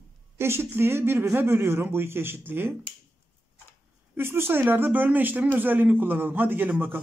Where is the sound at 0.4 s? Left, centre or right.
Right.